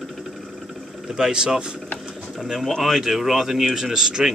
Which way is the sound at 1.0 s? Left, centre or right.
Centre.